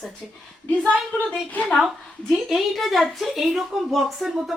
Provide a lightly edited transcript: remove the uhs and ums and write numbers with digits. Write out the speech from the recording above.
আছে। ডিজাইনগুলো দেখে নাও যে এইটা যাচ্ছে এইরকম বক্সের মতো।